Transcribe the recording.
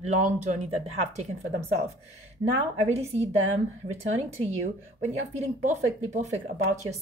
long journey that they have taken for themselves. Now, I really see them returning to you when you're feeling perfectly perfect about